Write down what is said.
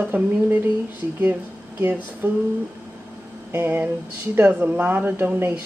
Community. She gives food, and she does a lot of donations.